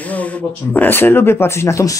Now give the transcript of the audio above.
No, zobaczymy. No ja sobie lubię patrzeć na tą.